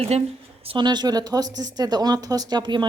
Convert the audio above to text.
Geldim. Soner şöyle tost istedi. Ona tost yapayım.